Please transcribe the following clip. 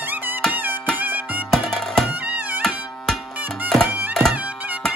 (no speech)